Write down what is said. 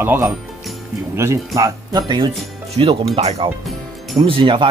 攞嚿溶咗先，嗱，一定要煮到咁大嚿，咁先有翻。